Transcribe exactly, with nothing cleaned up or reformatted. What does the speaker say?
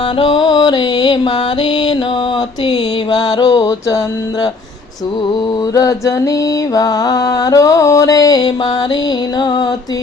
રે, મારી નથી વારો. ચંદ્ર સૂરજની વારો રે, મારી નથી.